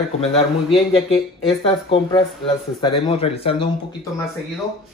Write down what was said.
Recomendar muy bien, ya que estas compras las estaremos realizando un poquito más seguido.